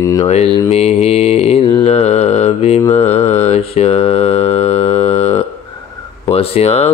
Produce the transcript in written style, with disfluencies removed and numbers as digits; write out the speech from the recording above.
علمه إلا بما شاء. وسع.